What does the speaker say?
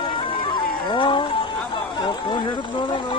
Phone ಹಿಡಿದ್ ನೋಡ.